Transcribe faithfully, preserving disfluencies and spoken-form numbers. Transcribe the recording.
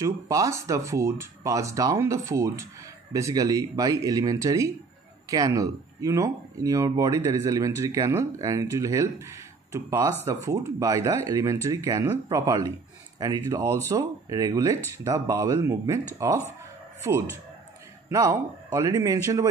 To pass the food, pass down the food basically by alimentary canal. You know, in your body there is alimentary canal, and it will help to pass the food by the alimentary canal properly, and it will also regulate the bowel movement of food. Now, already mentioned.